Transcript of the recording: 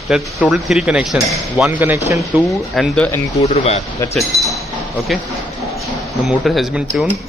That's total 3 connections, 1 connection, 2, and the encoder wire. That's it. Okay, the motor has been tuned.